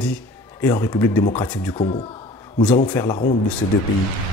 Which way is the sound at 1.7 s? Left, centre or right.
Centre.